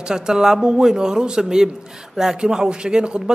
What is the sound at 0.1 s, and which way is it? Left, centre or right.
A man's voice, centre.